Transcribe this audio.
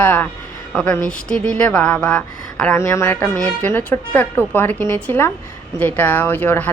ওকে মিষ্টি দিলে বাবা। আর আমি আমার একটা মেয়ের জন্য ছোট্ট একটা উপহার কিনেছিলাম, যেটা ওই যে ওর।